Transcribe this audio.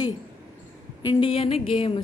Indian game.